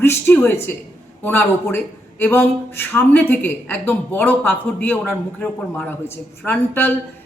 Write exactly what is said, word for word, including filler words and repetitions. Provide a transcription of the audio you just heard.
বৃষ্টি হয়েছে ওনার ওপরে এবং সামনে থেকে একদম বড় পাথর দিয়ে ওনার মুখের ওপর মারা হয়েছে, ফ্রন্টাল।